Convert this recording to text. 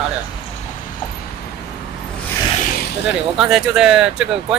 哪里？在这里，我刚才就在这个关。